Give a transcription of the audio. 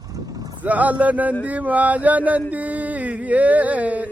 चाल नंदी माझ्या नंदी रे.